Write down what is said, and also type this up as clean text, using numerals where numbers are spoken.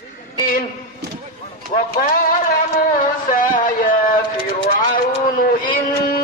وقال موسى يا فرعون إن.